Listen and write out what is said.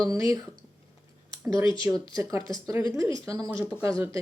Них, до речі, от ця карта справедливість, вона може показувати.